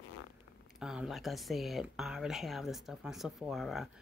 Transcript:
Like I said, I already have the stuff on Sephora.